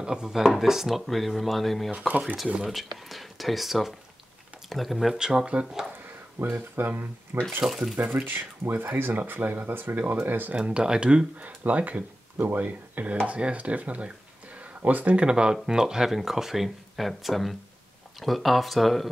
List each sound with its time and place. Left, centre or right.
0.0 s speech: centre
1.9 s speech: right
2.7 s speech: centre
5.2 s speech: centre
6.4 s speech: right
7.6 s speech: centre
8.2 s speech: right
10.5 s speech: right
15.1 s speech: centre